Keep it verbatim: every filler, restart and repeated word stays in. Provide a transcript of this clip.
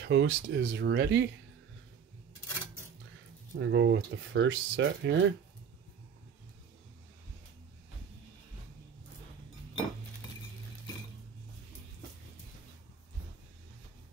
Toast is ready. I'm gonna go with the first set here.